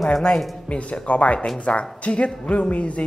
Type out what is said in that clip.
Ngày hôm nay mình sẽ có bài đánh giá chi tiết Realme.